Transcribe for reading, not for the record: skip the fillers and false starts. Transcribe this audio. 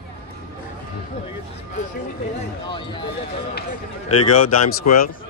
There you go, Dimes Square.